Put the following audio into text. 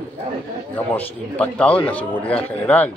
Digamos, impactado en la seguridad en general.